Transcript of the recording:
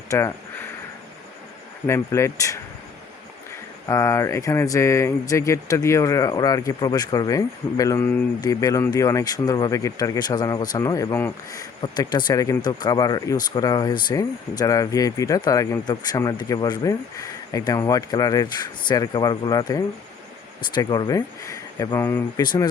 একটা name plate. আর এখানে যে যে গেটটা দিয়ে ওরা ওরা আর কি প্রবেশ করবে, বেলুন দিয়ে অনেক সুন্দরভাবে গেটটা আর কি সাজানো গোছানো এবং প্রত্যেকটা চেয়ারে কিন্তু কাভার ইউজ করা হয়েছে। যারা ভিআইপিরা তারা কিন্তু সামনের দিকে বসবে, একদম হোয়াইট কালারের চেয়ার কাভারগুলোতে স্টে করবে এবং পেছনে।